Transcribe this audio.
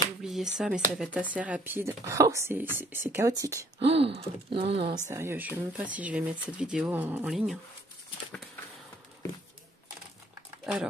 J'ai oublié ça, mais ça va être assez rapide. Oh, c'est chaotique. Oh, non, non, sérieux, je ne sais même pas si je vais mettre cette vidéo en ligne. Alors,